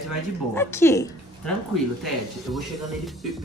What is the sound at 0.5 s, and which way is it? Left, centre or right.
Speech, centre.